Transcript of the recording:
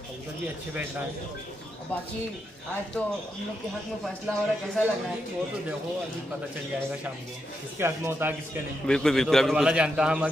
कबूतर भी अच्छे बैठ रहा है। और बाकी आज तो हम लोग के हक में फैसला हो रहा है, कैसा लग रहा है? वो तो देखो अभी पता चल जाएगा शाम को किसके हक में होता है किसके नहीं। बिल्कुल बिल्कुल, अभी वाला जानता हम।